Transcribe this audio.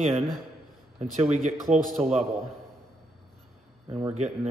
In until we get close to level. And we're getting